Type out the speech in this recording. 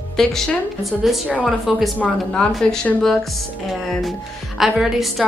fiction. And so this year I want to focus more on the nonfiction books, and I've already